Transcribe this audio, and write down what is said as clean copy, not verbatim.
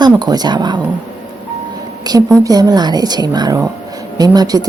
မခေါ်ကြပါဘူး။ခင်ပွန်းပြန်မလာတဲ့အချိန်မှာတော့မိန်းမဖြစ်သ